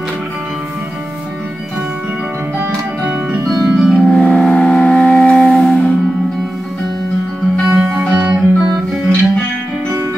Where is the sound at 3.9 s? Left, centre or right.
Centre.